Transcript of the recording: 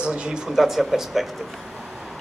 Dzisiaj Fundacja Perspektyw.